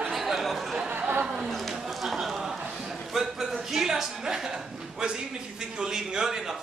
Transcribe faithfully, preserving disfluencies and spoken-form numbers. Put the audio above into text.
And it went off. But, but the key lesson there was, even if you think you're leaving early enough